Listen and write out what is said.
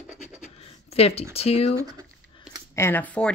52, and a 40.